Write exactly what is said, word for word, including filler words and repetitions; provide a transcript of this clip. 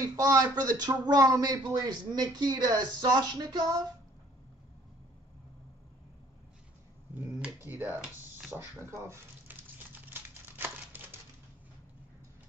Five for the Toronto Maple Leafs, Nikita Soshnikov. Nikita Soshnikov.